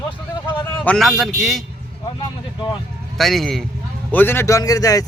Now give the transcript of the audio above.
ওর নাম জান কি? ওর নাম হচ্ছে ডন। তাই নাকি? ওই জন্য ডন গেড়ে দেয়।